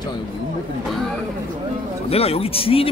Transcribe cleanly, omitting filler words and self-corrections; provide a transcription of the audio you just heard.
여기 은보빌딩. 내가 여기 주인이.